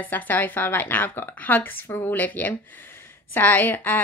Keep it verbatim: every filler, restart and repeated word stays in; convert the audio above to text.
That's how I feel right now. I've got hugs for all of you. So, um,